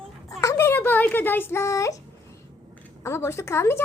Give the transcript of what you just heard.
Ah, merhaba arkadaşlar. Ama boşluk kalmayacak.